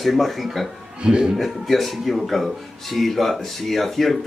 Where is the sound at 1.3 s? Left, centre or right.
Centre.